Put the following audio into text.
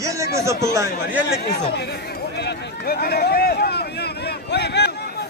50 ming so'm pullaring bor, 50 ming so'm.